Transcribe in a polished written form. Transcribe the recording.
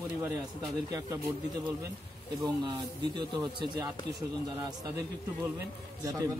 পরিবারে আছে তাদেরকে একটা ভোট দিতে বলবেন, এবং দ্বিতীয়ত হচ্ছে যে আত্মীয় স্বজন যারা আছে তাদেরকে একটু বলবেন যাতে।